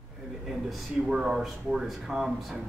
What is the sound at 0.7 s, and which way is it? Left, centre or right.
Speech, centre.